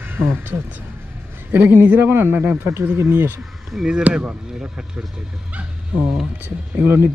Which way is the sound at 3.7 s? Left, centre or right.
Centre.